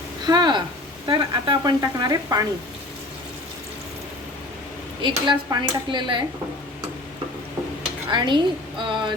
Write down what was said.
हां, तर आता आपण टाकणार आहे पाणी. एक ग्लास पाणी टाकलेलं आहे आणि.